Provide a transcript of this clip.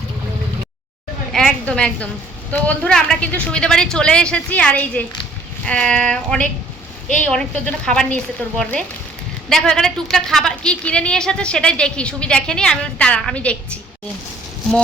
একদম একদম। তো বন্ধুরা, আমরা কিন্তু সুমিদের বাড়ি চলে এসেছি। আর এই যে অনেক তোর জন্য খাবার নিয়ে এসেছে তোর বর রে। দেখো এখানে টুকটাক খাবার কি কিনে নিয়ে এসেছে সেটাই দেখি। সুমি দেখেনি, আমি তারা আমি দেখছি।